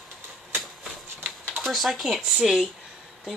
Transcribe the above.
Of course, I can't see. They